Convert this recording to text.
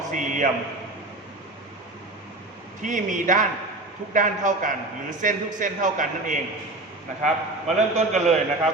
สี่เหลี่ยม ที่มีด้านทุกด้านเท่ากัน หรือเส้นทุกเส้นเท่ากันนั่นเองนะครับ มาเริ่มต้นกันเลยนะครับ